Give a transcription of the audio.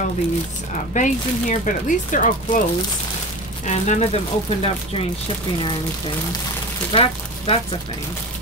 All these bags in here, but at least they're all closed and none of them opened up during shipping or anything. So that's a thing.